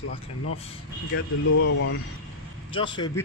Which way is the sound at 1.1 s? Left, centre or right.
Left.